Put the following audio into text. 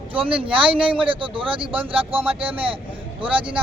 જો અમને ન્યાય નહીં મળે તો ધોરાજી બંધ રાખવા માટે અમે ધોરાજીના.